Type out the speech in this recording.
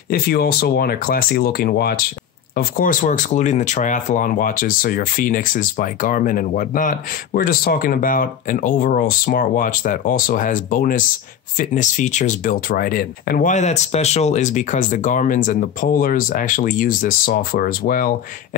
If you also want a classy looking watch, of course, we're excluding the triathlon watches, so your Fenixes by Garmin and whatnot. We're just talking about an overall smartwatch that also has bonus fitness features built right in. And why that's special is because the Garmin's and the Polars actually use this software as well.